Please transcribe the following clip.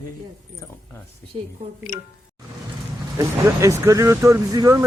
Tamam. Ha, Şey korkuluyor. Eskalator bizi görmedi.